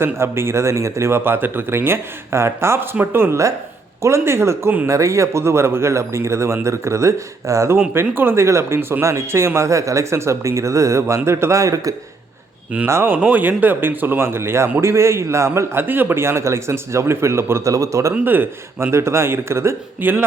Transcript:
அப்படிங்கிறத நீங்கள் தெளிவாக பார்த்துட்ருக்குறீங்க. டாப்ஸ் மட்டும் இல்லை, குழந்தைகளுக்கும் நிறைய புது வரவுகள் அப்படிங்கிறது வந்திருக்கிறது. அதுவும் பெண் குழந்தைகள் அப்படின்னு சொன்னால் நிச்சயமாக கலெக்ஷன்ஸ் அப்படிங்கிறது வந்துட்டு தான் இருக்குது. நோ எண்டு அப்படின்னு சொல்லுவாங்க இல்லையா, முடிவே இல்லாமல் அதிகப்படியான கலெக்ஷன்ஸ் ஜவுளி ஃபீல்டில் பொறுத்தளவு தொடர்ந்து வந்துட்டு தான் இருக்கிறது. எல்லா.